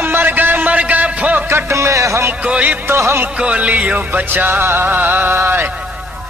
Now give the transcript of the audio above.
मर गए मर गए फोकट में हम कोई तो हमको लियो बचाए।